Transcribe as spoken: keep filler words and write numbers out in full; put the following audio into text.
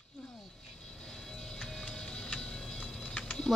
No.